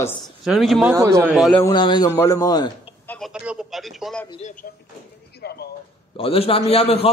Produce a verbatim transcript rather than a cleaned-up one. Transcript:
چرا می‌گی ما کجاییم؟ دنبال اون همه دنبال ماه. من گفتم یا ولی تو نمیری امشب می‌گیرم. داداش من می‌گم می‌خوام.